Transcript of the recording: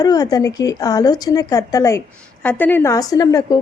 అతనికి ఆలోచనకర్తలై అతని నాశనమునకు.